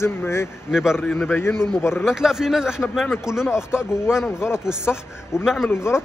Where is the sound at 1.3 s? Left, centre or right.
Left.